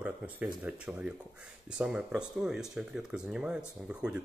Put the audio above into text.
Обратную связь дать человеку. И самое простое, если человек редко занимается, он выходит.